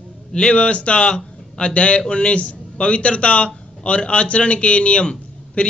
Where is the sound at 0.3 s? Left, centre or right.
Left.